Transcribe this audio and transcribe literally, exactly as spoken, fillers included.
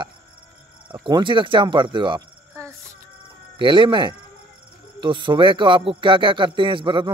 कौन सी कक्षा में पढ़ते हो आप? फर्स्ट। पहले में। तो सुबह को आपको क्या क्या करते हैं इस व्रत में?